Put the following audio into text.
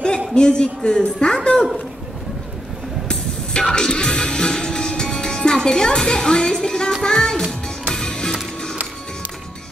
でミュージックスタート。さあ手拍子で応援してください。